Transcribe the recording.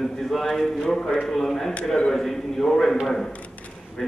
Design your curriculum and pedagogy in your environment.